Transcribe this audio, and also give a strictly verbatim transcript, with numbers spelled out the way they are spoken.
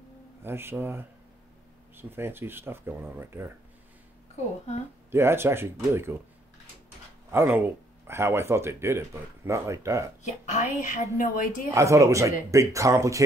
That's uh, some fancy stuff going on right there. Cool, huh? Yeah, that's actually really cool. I don't know how I thought they did it, but not like that. Yeah, I had no idea. I thought it was like it. big, complicated.